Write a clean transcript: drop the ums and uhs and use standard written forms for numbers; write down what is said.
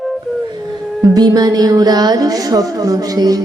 বিমানে ওড়ার স্বপ্ন সে।